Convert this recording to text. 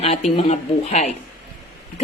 Ating mga buhay.